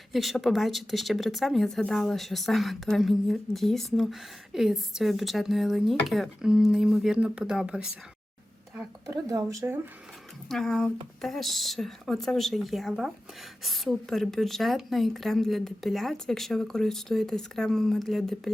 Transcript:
Якщо побачите з чебрецем, я згадала, що саме той мені дійсно із цієї бюджетної лінійки неймовірно подобався. Так, продовжуємо. Теж оце вже Єва. Супер бюджетний крем для депіляції. Якщо ви користуєтесь кремами для депіляції,